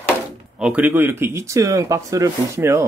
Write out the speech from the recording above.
그리고 이렇게 2층 박스를 보시면